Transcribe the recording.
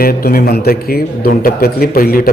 तुम्ही म्हणताय की दोन टप्प्यातली पहिली.